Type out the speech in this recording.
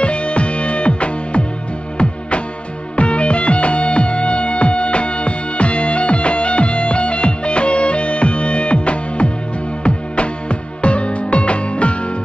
(no speech)